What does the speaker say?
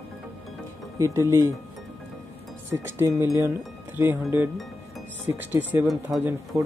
Italy 60,367,400.